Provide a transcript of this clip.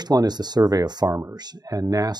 One is the survey of farmers, and NASS.